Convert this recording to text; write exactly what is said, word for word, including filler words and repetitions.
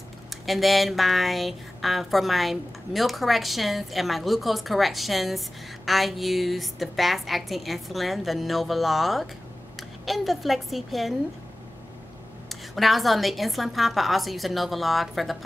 And then my uh, for my meal corrections and my glucose corrections, I use the fast-acting insulin, the Novolog, and the FlexPen. When I was on the insulin pump, I also used a Novolog for the